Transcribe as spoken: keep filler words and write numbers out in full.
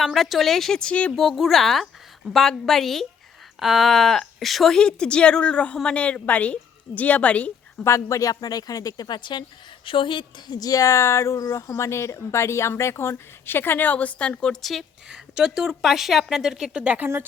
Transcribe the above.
আমরা চলে এসেছি বগুড়া বাগবাড়ি, আহ, শহীদ জিয়াউর রহমানের বাড়ি, জিয়াবাড়ি, বাগবাড়ি। আপনারা এখানে দেখতে পাচ্ছেন শহীদ জিয়াউর রহমানের বাড়ি। আমরা এখন সেখানে অবস্থান করছি। চতুর্পাশে আপনাদেরকে একটু দেখানোর।